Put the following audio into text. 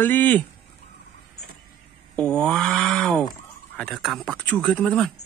Wow, ada kampak juga teman-teman.